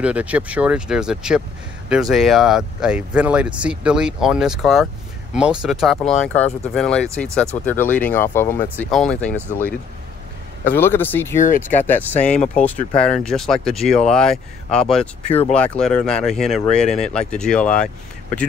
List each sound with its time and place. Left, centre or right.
0.0 s speech: centre
10.6 s speech: centre